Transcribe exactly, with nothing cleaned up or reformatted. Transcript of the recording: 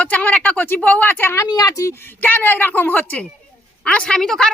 হচ্ছে? আমার একটা কচি বউ আছে, আমি আছি, কেন এরকম হচ্ছে? আমার স্বামী তো কারো।